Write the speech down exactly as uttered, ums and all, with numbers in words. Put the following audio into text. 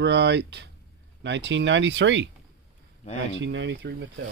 Right, nineteen ninety-three. Dang. nineteen ninety-three Mattel.